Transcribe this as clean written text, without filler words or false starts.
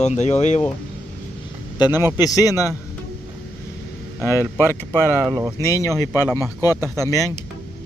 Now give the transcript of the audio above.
Donde yo vivo. Tenemos piscina, el parque para los niños y para las mascotas también.